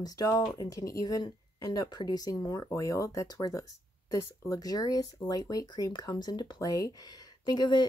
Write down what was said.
Dull and can even end up producing more oil. That's where this luxurious lightweight cream comes into play. Think of it